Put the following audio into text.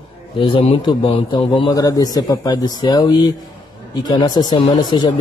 Deus é muito bom. Então vamos agradecer Papai do Céu e que a nossa semana seja